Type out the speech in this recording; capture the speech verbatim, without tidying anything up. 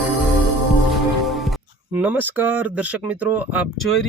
નમસ્કાર દર્શક મિત્રો, આપ જોઈ